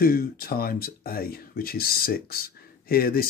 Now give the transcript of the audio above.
2 times A, which is 6. Here, this